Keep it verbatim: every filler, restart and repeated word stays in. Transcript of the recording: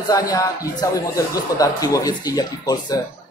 I cały model gospodarki łowieckiej, jaki w Polsce.